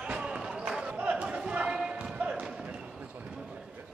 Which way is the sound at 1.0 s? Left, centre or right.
Right.